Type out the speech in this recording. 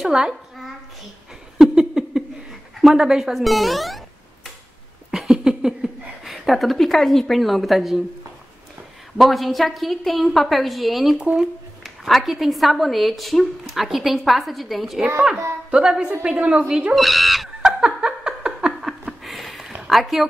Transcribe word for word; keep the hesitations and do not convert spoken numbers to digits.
O like. Manda beijo pras meninas. Tá todo picadinho de pernilongo, tadinho. Bom, gente, aqui tem papel higiênico, aqui tem sabonete, aqui tem pasta de dente. Epa! Toda vez que você peida no meu vídeo... Aqui eu